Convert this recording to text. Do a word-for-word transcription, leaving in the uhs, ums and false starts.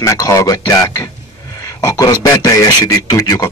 Meghallgatják, akkor az beteljesedik, tudjuk a